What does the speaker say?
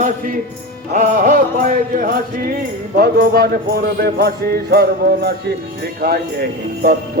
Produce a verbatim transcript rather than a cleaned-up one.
হাসি, আহা পায় যে হাসি, ভগবান পড়বে ফাঁসি সর্বনাশী, লেখায় এই তত্ত্ব।